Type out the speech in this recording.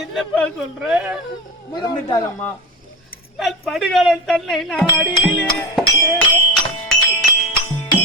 என்னப்பா சொல்ற? இறந்துட்டாரம்மா. நான் படுகடல் தன்னை நாடினே.